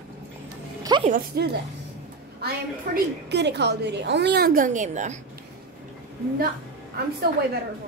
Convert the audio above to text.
Okay, let's do this. I am pretty good at Call of Duty. Only on gun game though. No, I'm still way better.